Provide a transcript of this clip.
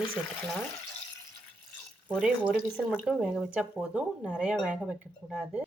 சேர்த்துக்கலாம். ஒரே ஒரு விசில் மட்டும் வேக வச்சா போதும், நிறையா வேக வைக்கக்கூடாது.